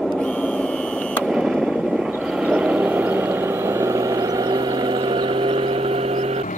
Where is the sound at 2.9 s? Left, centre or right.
Right.